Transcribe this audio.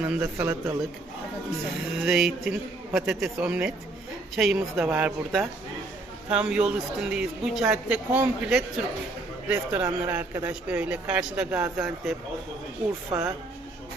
Yanında salatalık, zeytin, patates omlet. Çayımız da var burada. Tam yol üstündeyiz. Bu cadde komple Türk restoranları arkadaş böyle. Karşıda Gaziantep, Urfa.